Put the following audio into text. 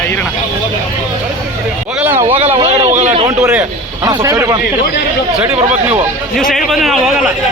ಹೋಗಲ್ಲ, ನಾವು ಹೋಗಲ್ಲ, ಒಳಗಡೆ ಹೋಗಲ್ಲ, don't worry ಅಣ್ಣ. ಸ್ವಲ್ಪ ಸೈಡ್ ಸೈಡಿಗೆ ಬರ್ಬೇಕು ನೀವು. ನೀವು ಸೈಡ್ ಬಂದ್ರೆ ನಾವು ಹೋಗಲ್ಲ.